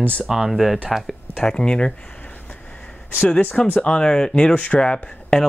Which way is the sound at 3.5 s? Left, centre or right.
Left.